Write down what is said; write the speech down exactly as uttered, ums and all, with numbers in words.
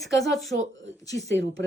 Сказати, що е, чи сиру.